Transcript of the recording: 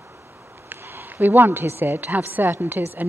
We want, he said, to have certainties and